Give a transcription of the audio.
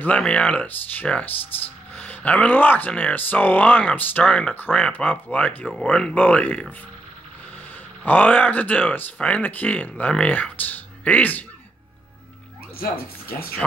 Let me out of this chest. I've been locked in here so long I'm starting to cramp up like you wouldn't believe. All you have to do is find the key and let me out. Easy. Is that like the gas?